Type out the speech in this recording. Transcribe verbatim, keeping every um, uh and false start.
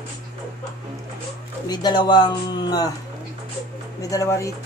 May dalawang uh, may dalawa rito.